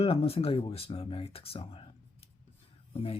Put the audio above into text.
한번 생각해 보겠습니다. 음향의 특성을. 음향의